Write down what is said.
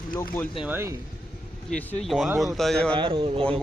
लोग बोलते हैं भाई। कौन बोलता है ये वाला? कौन?